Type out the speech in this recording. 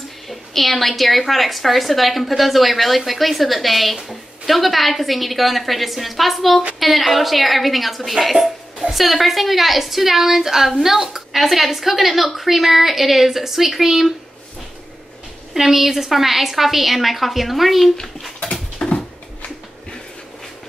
And like dairy products first so that I can put those away really quickly so that they don't go bad because they need to go in the fridge as soon as possible. And then I will share everything else with you guys. So the first thing we got is 2 gallons of milk. I also got this coconut milk creamer. It is sweet cream. And I'm gonna use this for my iced coffee and my coffee in the morning.